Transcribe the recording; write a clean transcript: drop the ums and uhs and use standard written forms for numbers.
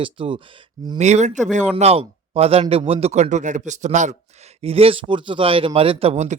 చేస్తూ మీ వెంట మేమున్నాం, పదండి ముందుకంటూ నడిపిస్తున్నారు. ఇదే స్ఫూర్తితో ఆయన మరింత ముందుకు.